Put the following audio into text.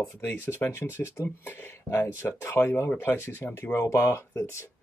The suspension system. It's a tie bar, replaces the anti-roll bar that's